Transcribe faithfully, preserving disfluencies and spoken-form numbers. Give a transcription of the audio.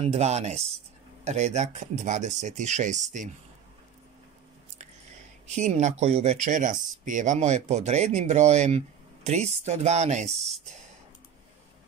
dvanaest, redak dvadeset šesti. Himna koju večeras pjevamo je pod rednim brojem tristo dvanaest.